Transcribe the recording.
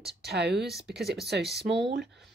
toes because it was so small.